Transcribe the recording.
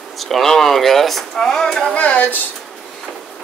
What's going on, guys? Oh, not much.